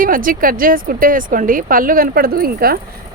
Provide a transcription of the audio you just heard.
మధ్య కట్ చేసి కుట్టేసుకోండి, పళ్ళు కనపడదు ఇంకా.